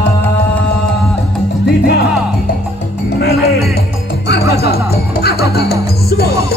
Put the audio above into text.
Dita Mele Akata Akata Semua.